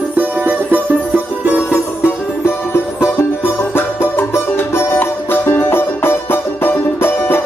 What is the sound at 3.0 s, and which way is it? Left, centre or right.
Music, left.